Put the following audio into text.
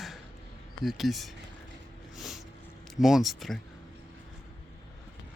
Якісь монстри.